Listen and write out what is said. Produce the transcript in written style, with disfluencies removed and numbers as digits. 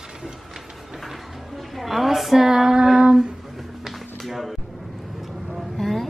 Awesome. Hi.